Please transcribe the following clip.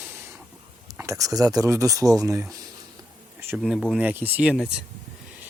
Так сказати, родословною, щоб не був ніякий сіянець.